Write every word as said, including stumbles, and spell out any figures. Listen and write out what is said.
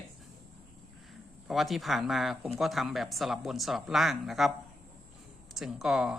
เพราะว่าที่ผ่านมาผมก็ทำแบบสลับบนสลับล่างนะครับ ซึ่งก็